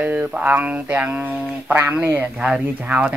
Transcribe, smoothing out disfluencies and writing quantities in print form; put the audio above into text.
ព្រះអង្គទាំង5នេះគេហៅរាជហោ។